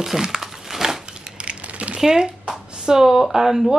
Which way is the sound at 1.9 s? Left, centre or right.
Centre.